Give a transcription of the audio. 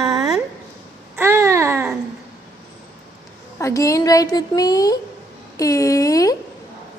N. Again write with me. A.